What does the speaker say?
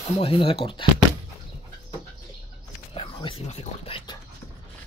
Vamos a ver si no se corta. Vamos a ver si no se corta esto.